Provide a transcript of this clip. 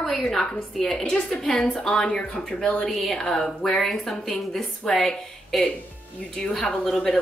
Away, you're not gonna see it. It just depends on your comfortability of wearing something this way. You do have a little bit of